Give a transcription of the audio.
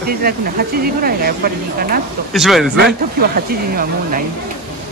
ていただくのは8時ぐらいがやっぱりいいかなと。一番いいですね。ない時は8時にはもうない。